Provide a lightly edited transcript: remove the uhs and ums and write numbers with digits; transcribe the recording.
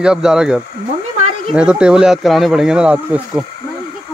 अब जा रहा घर, मम्मी मारेगी। नहीं तो टेबल याद कराने पड़ेंगे ना रात को इसको।